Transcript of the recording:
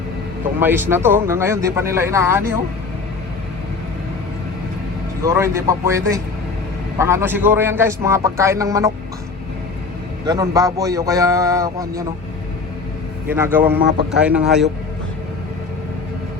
Itong mais na to, hanggang ngayon di pa nila inaani oh. Siguro hindi pa pwede. Pang ano siguro yan guys, mga pagkain ng manok. Ganon, baboy o kaya kuan yan oh. Ginagawang mga pagkain ng hayop.